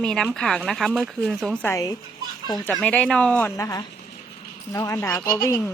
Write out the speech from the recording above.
มีน้ำขังนะคะ เมื่อคืนสงสัยคงจะไม่ได้นอนนะคะ น้องอันดาก็วิ่ง